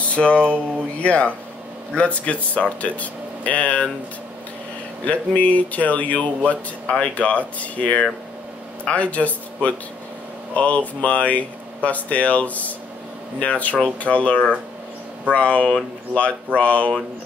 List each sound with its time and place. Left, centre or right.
0.1 s speech: left
5.0 s speech: left